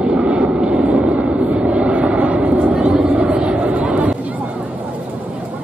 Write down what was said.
(no speech)